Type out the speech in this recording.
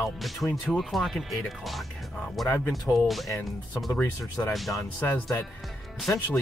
Between 2 o'clock and 8 o'clock, what I've been told and some of the research that I've done says that essentially